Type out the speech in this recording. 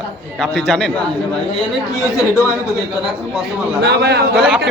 আপনি জানেন? এনে কি হয়েছে হেডো আমি কইতে পারতাম না, কসম আল্লাহ। তাহলে আপনি।